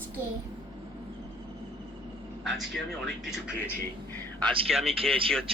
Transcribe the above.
আজকে? আজকে আমি অনেক কিছু খেয়েছি। আজকে আমি খেয়েছি হচ্ছে।